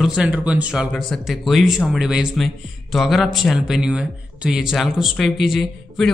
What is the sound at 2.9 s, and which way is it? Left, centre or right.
Speech, centre.